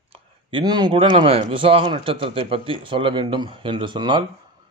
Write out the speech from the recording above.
இன்னும் கூட நம்ம விசாக நட்சத்திரத்தை பற்றி சொல்ல வேண்டும் என்று சொன்னால்,